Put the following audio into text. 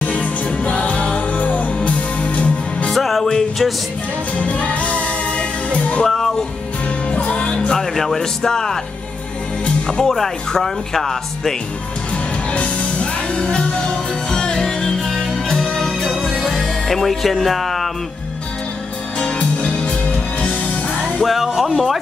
So we've just, well, I don't even know where to start. I bought a Chromecast thing. And we can, well, on my